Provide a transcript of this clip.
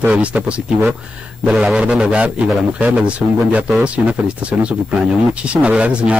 De vista positivo de la labor del hogar y de la mujer. Les deseo un buen día a todos y una felicitación en su cumpleaños. Muchísimas gracias, señora.